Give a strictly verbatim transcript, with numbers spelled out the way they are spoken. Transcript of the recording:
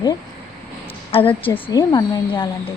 అది వచ్చేసి మనం ఏం చేయాలంటే.